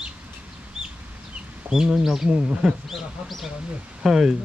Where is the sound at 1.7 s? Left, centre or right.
Centre.